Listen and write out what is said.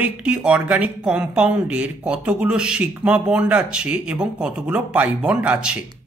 একটি অর্গানিক কম্পাউন্ডের কতগুলো sigma bond আছে এবং কতগুলো পাই বন্ড আছে।